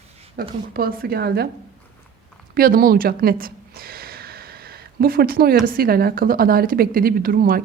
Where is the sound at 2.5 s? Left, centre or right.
Right.